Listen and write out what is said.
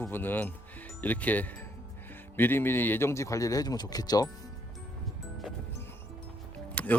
부분은 이렇게 미리미리 예정지 관리를 해주면 좋겠죠.